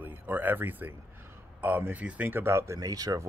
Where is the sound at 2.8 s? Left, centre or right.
Right.